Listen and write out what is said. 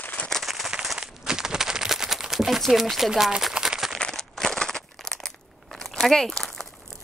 It's you, Mr. God. Okay.